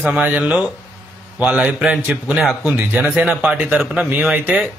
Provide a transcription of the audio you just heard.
సమాజంలో వాళ్ళ అభిప్రాయం చెప్పుకునే హక్కు ఉంది. జనసేన పార్టీ తరపున మేమైతే